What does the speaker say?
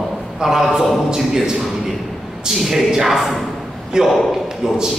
让它的总路径变长一点，既可以加速，又有机。